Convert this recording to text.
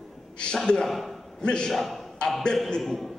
Shadrach, Meshach, Abednego.